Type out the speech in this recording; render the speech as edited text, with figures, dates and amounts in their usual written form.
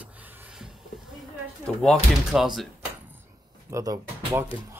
The walk-in closet. Or the walk-in.